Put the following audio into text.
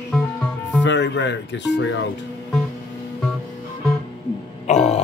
Very rare it gives free hold. Oh.